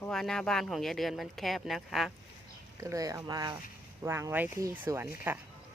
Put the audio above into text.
ราะว่าหน้าบ้านของยายเดือนมันแคบนะคะ ก็เลยเอามาวางไว้ที่สวนค่ะ